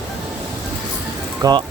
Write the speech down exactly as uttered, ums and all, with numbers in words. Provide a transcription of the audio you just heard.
ก็